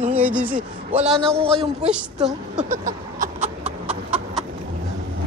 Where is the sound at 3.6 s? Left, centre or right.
Centre.